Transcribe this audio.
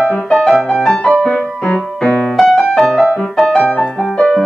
(no speech)